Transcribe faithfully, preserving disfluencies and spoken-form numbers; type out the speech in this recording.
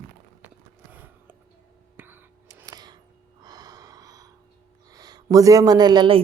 ಮದುವೆ ಮನೆಯಲ್ಲೆಲ್ಲ.